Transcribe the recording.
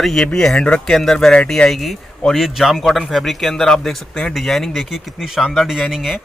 ये भी हैंडवर्क के अंदर वैरायटी आएगी और ये जाम कॉटन फैब्रिक के अंदर आप देख सकते हैं। डिजाइनिंग देखिए कितनी शानदार डिजाइनिंग है।